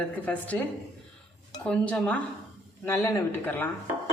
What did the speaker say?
அதுக்கு ஃபஸ்ட்டு கொஞ்சமாக நல்லெண்ணெய் விட்டுக்கலாம்.